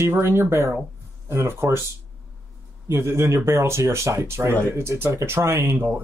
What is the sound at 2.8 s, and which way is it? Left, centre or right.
Speech, right.